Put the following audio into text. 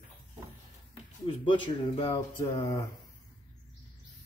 It was butchered in about